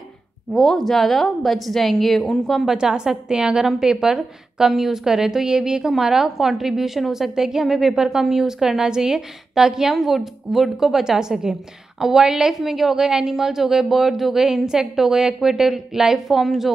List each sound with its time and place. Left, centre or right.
0.6 s a woman's voice: centre
2.7 s a woman's voice: centre